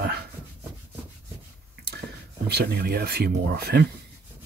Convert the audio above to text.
I'm certainly going to get a few more off him.